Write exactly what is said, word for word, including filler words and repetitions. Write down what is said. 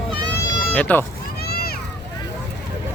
Ito.